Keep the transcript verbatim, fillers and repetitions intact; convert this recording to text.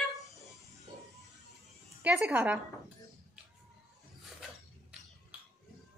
कैसे खा रहा?